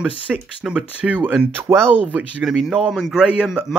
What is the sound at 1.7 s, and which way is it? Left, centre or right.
Speech, right.